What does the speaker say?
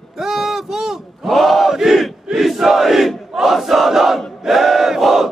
Defol! Katil İsrail Aksa'dan defol!